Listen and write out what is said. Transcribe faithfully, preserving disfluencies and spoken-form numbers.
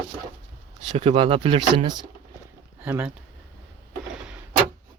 Söküp alabilirsiniz. Hemen.